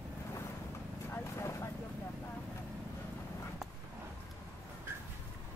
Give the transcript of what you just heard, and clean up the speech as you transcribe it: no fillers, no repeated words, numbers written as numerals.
ឲ្យប្រាប់បាត់យកប្រាប់ដើម។